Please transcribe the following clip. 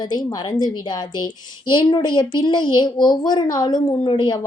மறந்து விடாதே. என்னுடைய பிள்ளையே, ஒவ்வொரு நாளும் உன்னுடைய